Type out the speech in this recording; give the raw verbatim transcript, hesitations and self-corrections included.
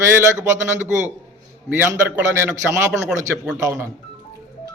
వేయలేకపోతున్నందుకు మీ అందరికి కూడా నేను క్షమాపణ కూడా చెప్పుకుంటా ఉన్నాను.